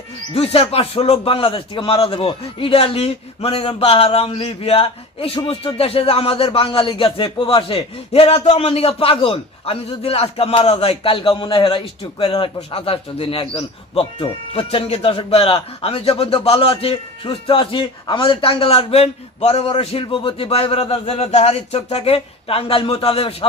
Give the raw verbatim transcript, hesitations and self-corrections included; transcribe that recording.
দুই চার পাঁচশো লোক বাংলাদেশ থেকে মারা দেবো। ইটালি, মনে করেন বাহারাম, লিবিয়া, এই সমস্ত দেশে যে আমাদের বাঙালি গেছে প্রবাসে, এরা তো আমার নিকা পাগল। আমি যদি আজকে মারা যাই, কালকে মনে হয় এরা স্ট্রোক করে রাখবো সাতাশশো দিনে একজন ভক্ত। বুঝছেন কি দর্শক ভাইরা? আমি যখন তো ভালো আছি, সুস্থ আছি, আমাদের টাঙ্গাইল আসবেন, বড় বড় শিল্পপতি ভাই ব্রাদার যেন দেখার ইচ্ছুক থাকে, টাঙ্গাইল মোতালেব।